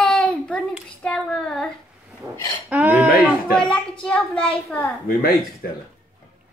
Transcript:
Ik wil niet vertellen. Wil je mij iets vertellen? Gewoon lekker chill blijven. Wil je mij iets vertellen?